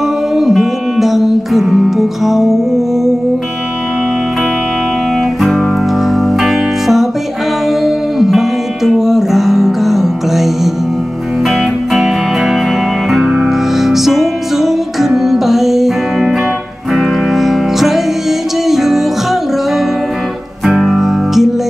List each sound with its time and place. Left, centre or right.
0.4 s music: centre
6.0 s music: centre
20.6 s music: centre